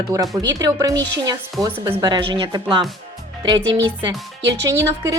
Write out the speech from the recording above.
Температура повітря у приміщеннях, способи збереження тепла. Третє місце. Єльчанінов Кирило.